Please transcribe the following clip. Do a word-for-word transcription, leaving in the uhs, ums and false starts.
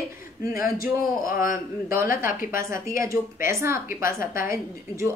जो दौलत आपके पास आती है या जो पैसा आपके पास आता है, जो।